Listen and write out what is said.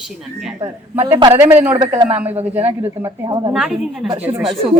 ಖುಷಿ ನನಗೆ. ಮತ್ತೆ ಪರದೆ ಮೇಲೆ ನೋಡ್ಬೇಕಲ್ಲ ಮ್ಯಾಮ್, ಇವಾಗ ಚೆನ್ನಾಗಿರುತ್ತೆ. ಮತ್ತೆ ಯಾವಾಗ? ನಾಡಿದಿಂದ. ಶುರು ಮಾಡಿ.